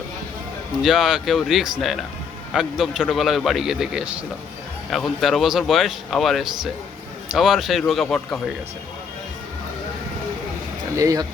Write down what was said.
যা কেউ রিস্ক নেয় না। একদম ছোটোবেলায় বাড়ি গিয়ে দেখে এসেছিলাম। এখন 13 বছর বয়স, আবার এসছে, আবার সেই রোগা পটকা হয়ে গেছে। তাহলে এই হচ্ছে।